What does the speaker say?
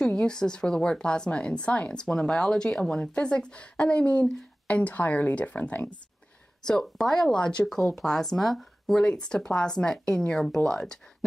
Two uses for the word plasma in science, one in biology and one in physics, and they mean entirely different things. So biological plasma relates to plasma in your blood.